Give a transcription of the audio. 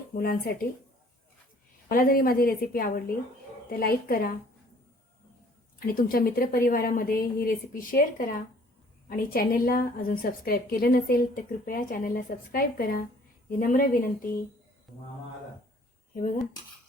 मुलांसाठी. मला जरी माझी रेसिपी आवडली तर लाईक करा आणि तुमच्या मित्रपरिवारामध्ये ही रेसिपी शेअर करा आणि चॅनलला अजून सबस्क्राईब केलं नसेल तर कृपया चॅनलला सबस्क्राईब करा, विनम्र विनंती. हे बघा.